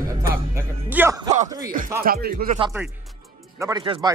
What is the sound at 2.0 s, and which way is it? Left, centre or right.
Speech, right.